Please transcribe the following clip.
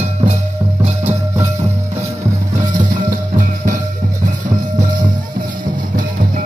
(no speech)